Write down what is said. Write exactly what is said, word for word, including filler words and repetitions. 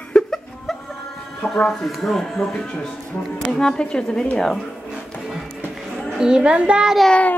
Paparazzi, no, no pictures. No pictures. It's not pictures, it's a video. Even better.